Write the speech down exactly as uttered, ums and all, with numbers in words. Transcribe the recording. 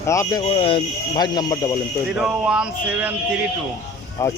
আপনি আহ, ভাইয়ের নাম্বারটা বলেন তো। Zero one seven three two. আচ্ছা।